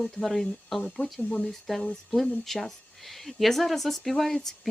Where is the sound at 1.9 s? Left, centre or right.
Centre.